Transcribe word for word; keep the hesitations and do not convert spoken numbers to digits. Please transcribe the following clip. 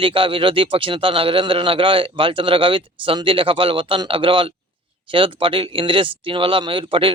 विरोधी पक्षनेता नरेंद्र नगराळे, भालचंद्र गावित, सनदी लेखापाल वतन अग्रवाल, शरद पाटील, इंद्रेश टिनवाला, मयूर पाटील.